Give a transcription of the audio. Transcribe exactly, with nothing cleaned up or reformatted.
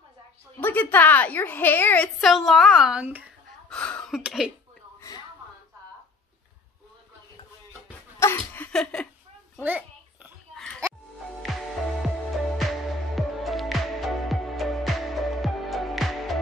Look at that. Your hair, it's so long. Okay.